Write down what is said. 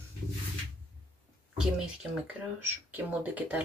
Κοιμήθηκε ο μικρός, κοιμούνται και τα